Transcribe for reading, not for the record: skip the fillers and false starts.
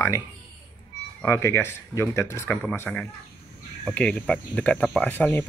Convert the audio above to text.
Ni. Okey guys, jom kita teruskan pemasangan. Okey, dekat tapak asal ni.